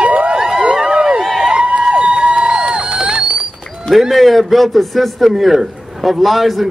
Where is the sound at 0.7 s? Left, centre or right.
Right.